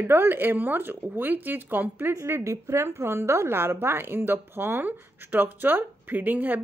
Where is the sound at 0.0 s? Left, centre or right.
Right.